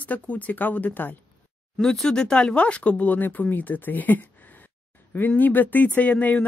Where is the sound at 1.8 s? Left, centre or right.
Centre.